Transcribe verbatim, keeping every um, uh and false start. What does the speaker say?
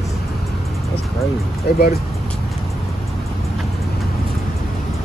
That's crazy. Hey, buddy.